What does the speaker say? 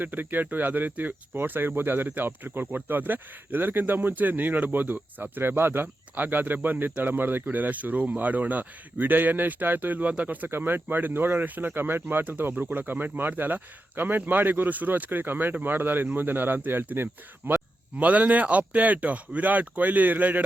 Cricket, ಯಾವುದೇ ರೀತಿ sports ಆಗಿರ್ಬೋದು, ಯಾವುದೇ ರೀತಿ ಅಪ್ಡೇಟ್ಗಳು ಕೊಡ್ತಾ ಹೋದ್ರೆ ಎಲ್ಲರಿಗಿಂತ ಮುಂಚೆ ನೀವು ನೋಡ್ಬೋದು. ಸಬ್ಸ್ಕ್ರೈಬ್ ಆದ್ರ ಹಾಗಾದ್ರೆ ಬನ್ನಿ, ತಡ ಮಾಡೋದಕ್ಕೆ ವಿಡಿಯೋನ ಶುರು ಮಾಡೋಣ. ವಿಡಿಯೋ ಏನೇ ಇಷ್ಟ ಆಯ್ತು ಇಲ್ವಾ ಅಂತ ಕಷ್ಟ ಕಮೆಂಟ್ ಮಾಡಿ ನೋಡೋಣ. ಎಷ್ಟು ಜನ ಕಮೆಂಟ್ ಮಾಡ್ತಂತ ಒಬ್ರು ಕೂಡ ಕಮೆಂಟ್ ಮಾಡ್ತಾ ಇಲ್ಲ. ಕಮೆಂಟ್ ಮಾಡಿ ಗುರು, ಶುರು ಹಚ್ಕೊಳ್ಳಿ. ಕಮೆಂಟ್ ಮಾಡಿದಾರೆ ಇನ್ನು ಮುಂದೆ ನಾರ ಅಂತ ಹೇಳ್ತೀನಿ. ಮೊದಲನೇ ಅಪ್ಡೇಟ್ ವಿರಾಟ್ ಕೊಹ್ಲಿ ರಿಲೇಟೆಡ್.